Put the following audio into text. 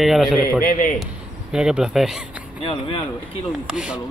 Qué ganas se le pone. Bebe. Mira qué placer. Míralo, míralo, es que lo disfruta, lo.